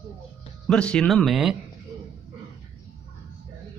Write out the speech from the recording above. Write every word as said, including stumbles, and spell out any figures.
Bersin neme.